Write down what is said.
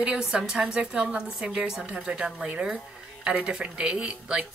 Videos sometimes are filmed on the same day or sometimes are done later at a different date. Like